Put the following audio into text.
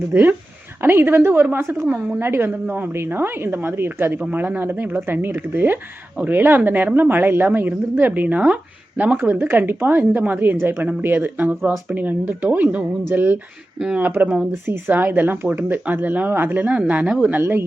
இருந்தது. ஆனால் இது வந்து ஒரு மாதத்துக்கு முன்னாடி வந்திருந்தோம் அப்படின்னா இந்த மாதிரி இருக்காது. இப்போ மழைனால தான் இவ்வளோ தண்ணி இருக்குது. ஒருவேளை அந்த நேரம்ல மழை இல்லாமல் இருந்திருந்து அப்படின்னா நமக்கு வந்து கண்டிப்பாக இந்த மாதிரி என்ஜாய் பண்ண முடியாது. நாங்கள் க்ராஸ் பண்ணி வந்துட்டோம். இந்த ஊஞ்சல், அப்புறமா வந்து சீசா இதெல்லாம் போட்டிருந்து அதிலலாம் நனவு நல்ல.